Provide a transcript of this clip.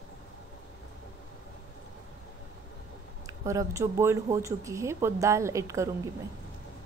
और अब जो बॉईल हो चुकी है वो दाल ऐड करूँगी मैं।